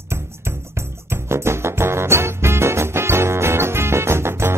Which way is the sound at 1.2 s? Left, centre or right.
Right.